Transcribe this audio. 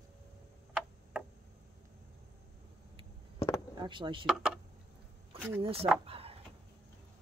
Actually, I should clean this up.